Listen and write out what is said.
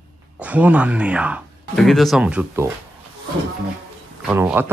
こうなんねや。武田さんもちょっと。そうですね。